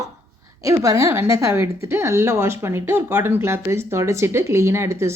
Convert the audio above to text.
இப்போ பாருங்கள், வெண்டைக்காவை எடுத்துகிட்டு நல்லா வாஷ் பண்ணிவிட்டு ஒரு காட்டன் கிளாத் வச்சு தொடச்சிட்டு க்ளீனாக எடுத்து.